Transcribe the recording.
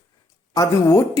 அது ஓட்டி.